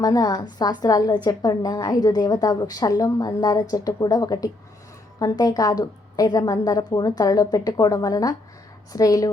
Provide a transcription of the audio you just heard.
మన శాస్త్రాల్లో చెప్పబడిన 5 దేవతా వృక్షాల్లో మందార చెట్టు కూడా ఒకటి. అంతేకాదు, ఎర్ర మందార పువ్వును తలలో పెట్టుకోవడం వలన స్త్రీలు.